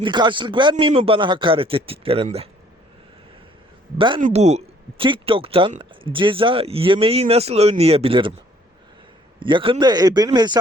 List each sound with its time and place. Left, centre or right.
0.0 s speech: centre
3.9 s speech: right
9.4 s speech: right